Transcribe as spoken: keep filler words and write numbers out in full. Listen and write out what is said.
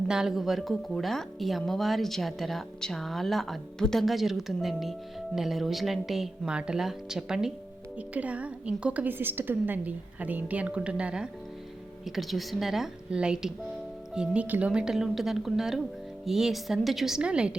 పద్నాలుగు వరకు కూడా ఈ అమ్మవారి జాతర చాలా అద్భుతంగా జరుగుతుందండి. నెల రోజులంటే మాటలా చెప్పండి. ఇక్కడ ఇంకొక విశిష్టత ఉందండి. అదేంటి అనుకుంటున్నారా? ఇక్కడ చూస్తున్నారా లైటింగ్ ఎన్ని కిలోమీటర్లు ఉంటుంది అనుకున్నారు? ఏ సందు చూసినా లైటింగ్.